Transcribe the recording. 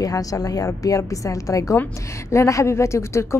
فيها ان شاء الله يا ربي، يا ربي يسهل طريقهم. لهنا حبيباتي قلت لكم.